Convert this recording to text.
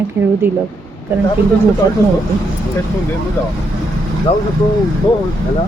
खेळू दिलं, कारण पिल्लू झोपत नव्हती. जाऊ शकतो. हो. ह्याला.